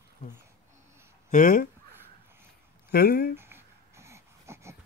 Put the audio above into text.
He? He?